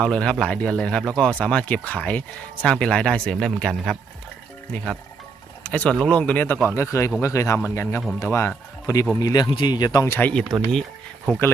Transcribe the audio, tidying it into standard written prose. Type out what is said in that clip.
เลยนะครับ หลายเดือนเลยนะครับ แล้วก็สามารถเก็บขายสร้างเป็นรายได้เสริมได้เหมือนกันครับ นี่ครับ ไอ้ส่วนโล่งๆตัวนี้แต่ก่อนผมก็เคยทำเหมือนกันครับผมแต่ว่าพอดีผมมีเรื่องที่จะต้องใช้อิฐตัวนี้ ผมก็เลย